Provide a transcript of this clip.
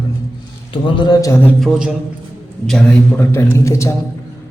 তো বন্ধুরা, যাদের প্রয়োজন, যারা এই প্রোডাক্টটা নিতে চান,